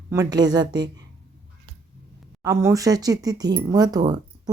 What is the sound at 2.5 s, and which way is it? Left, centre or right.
Speech, centre.